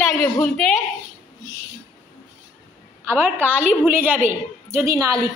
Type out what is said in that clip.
লাগবে ভুলতে, আবার কালই ভুলে যাবে যদি না লিখো।